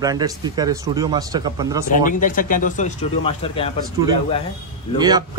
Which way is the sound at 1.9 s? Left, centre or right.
Left.